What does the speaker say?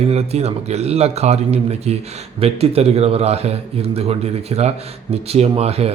நடத்தி நமக்கு எல்லா காரியங்களும் இன்னைக்கு வெற்றி தருகிறவராக இருந்து கொண்டிருக்கிறார். நிச்சயமாக.